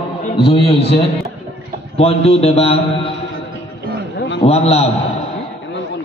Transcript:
জয়ী হৈছে। Point to Deba, 1 love.